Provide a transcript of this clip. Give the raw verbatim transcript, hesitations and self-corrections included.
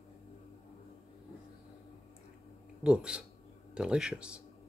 Looks delicious.